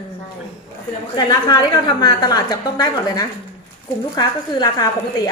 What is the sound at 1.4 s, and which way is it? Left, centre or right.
A woman's voice, centre.